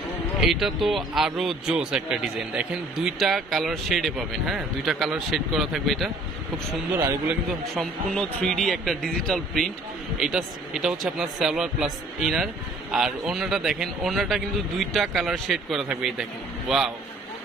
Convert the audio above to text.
এটা তো আরো জোস একটা ডিজাইন, দেখেন দুইটা কালার শেডে পাবেন। হ্যাঁ, দুইটা কালার শেড করা থাকবে, এটা খুব সুন্দর। আর এগুলো কিন্তু সম্পূর্ণ 3D একটা ডিজিটাল প্রিন্ট। এটা হচ্ছে আপনার সালোয়ার প্লাস ইনার। আর ওড়নাটা দেখেন, ওড়নাটা কিন্তু দুইটা কালার শেড করা থাকবে। এই দেখেন, ওয়াও।